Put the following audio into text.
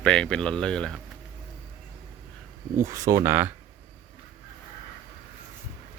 แปลงเป็น roller แล้วครับ อู้โซ่หนา